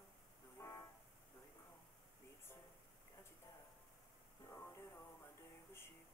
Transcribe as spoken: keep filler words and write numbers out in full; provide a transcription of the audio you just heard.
너의 눈, 너의 코, 네 입술까지 다 노래로 만들고 싶어.